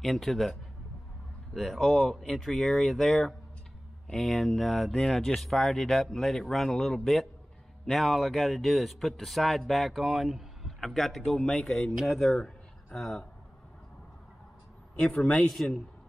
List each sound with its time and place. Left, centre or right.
0.0 s a man's voice: centre
15.4 s a man's voice: centre